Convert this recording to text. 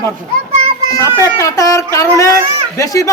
পারবো। সাপে কাটার কারণে বেশিরভাগ।